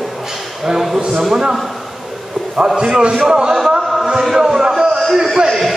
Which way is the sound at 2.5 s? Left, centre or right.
Right.